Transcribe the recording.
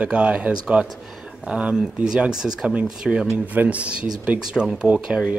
The guy has got these youngsters coming through. I mean, Vince, he's a big, strong ball carrier.